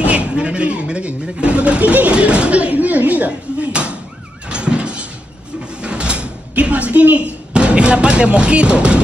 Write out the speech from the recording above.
Mira, mira quién, mira quién, mira quién. Mira, mira. ¿Qué pasa? ¿Quién es? Es la pata de mosquito.